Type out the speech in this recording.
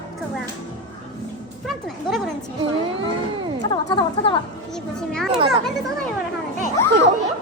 그 뭐야, frontman 노래 부르는 친구. 찾아봐, 찾아봐, 찾아봐. 이 보시면 그래서 밴드 서바이벌을 하는데.